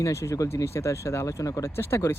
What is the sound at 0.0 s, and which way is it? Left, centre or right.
Speech, left.